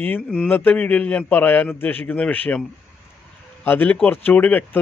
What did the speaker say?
ഇന്നത്തെ വീഡിയോയിൽ ഞാൻ പറയാൻ ഉദ്ദേശിക്കുന്ന വിഷയം അതിൽ കുറച്ചുകൂടി വ്യക്തത.